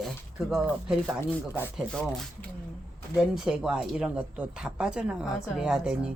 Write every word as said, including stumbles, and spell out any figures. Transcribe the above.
그거 별거 아닌 것 같아도 네. 냄새와 이런 것도 다 빠져나가 그래야 맞아요, 맞아요. 되니까.